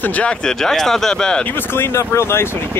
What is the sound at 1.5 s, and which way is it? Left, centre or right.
Speech, left.